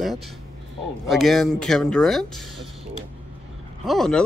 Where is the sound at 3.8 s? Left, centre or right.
Centre.